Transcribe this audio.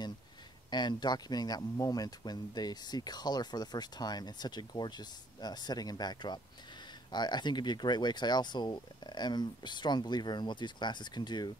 And documenting that moment when they see color for the first time in such a gorgeous setting and backdrop. I think it'd be a great way, because I also am a strong believer in what these glasses can do.